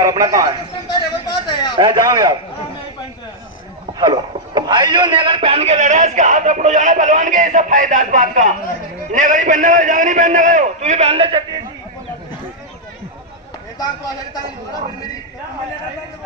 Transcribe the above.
अपना कहाँ है? जाओगे आप? हेलो भाई, जो नेगर पहन के लड़े इसके हाथ रपड़ो जाना पहलवान के, ऐसा फायदा इस बात का। नेगर ही पहनने का, जांग नहीं पहनने का हो, तू भी पहन ले चट्टी।